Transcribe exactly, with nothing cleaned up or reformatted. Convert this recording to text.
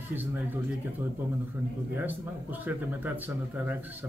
Συνεχίζει να λειτουργεί και το επόμενο χρονικό διάστημα. Όπως ξέρετε, μετά τις αναταράξεις.